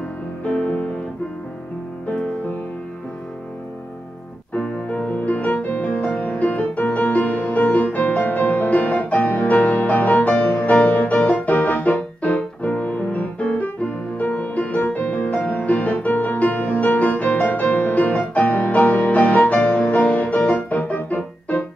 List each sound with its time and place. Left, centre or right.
0.4 s music: left
2.1 s music: left
4.8 s music: left